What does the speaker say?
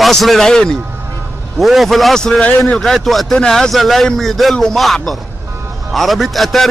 القصر العيني، وهو في القصر العيني لغاية وقتنا هذا لا يدله محضر. عربية اتاري.